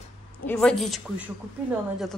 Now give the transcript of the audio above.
И водичку еще купили, она где-то.